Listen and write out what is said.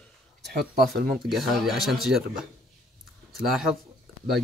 تحطه في المنطقة هذه عشان تجربه. تلاحظ باقي.